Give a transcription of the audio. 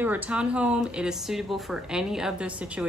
Or townhome, it is suitable for any of those situations.